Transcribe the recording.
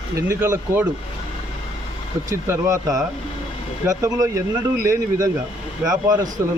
ఎన్నికల కోడ్ వచ్చిన తర్వాత గతంలో ఎన్నడూ లేని విధంగా వ్యాపారస్తులను.